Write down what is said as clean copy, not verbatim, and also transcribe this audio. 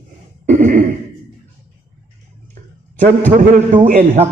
Chun Thuhriltu en hlak.